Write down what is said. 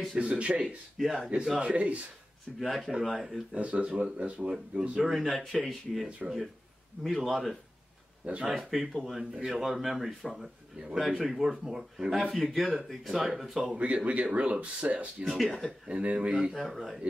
It's a chase. Yeah, you got it. It's a chase. That's exactly right. That's what goes. And during that chase, you meet a lot of nice people, and you get a lot of memories from it. Yeah, it's actually worth more. After you get it, the excitement's over. We get real obsessed, you know. Yeah, and then we got that right.